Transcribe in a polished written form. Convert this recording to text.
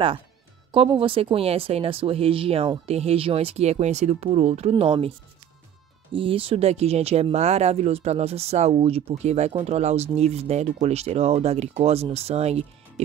Como você conhece aí na sua região? Tem regiões que é conhecido por outro nome. E isso daqui, gente, é maravilhoso para nossa saúde, porque vai controlar os níveis, né, do colesterol, da glicose no sangue e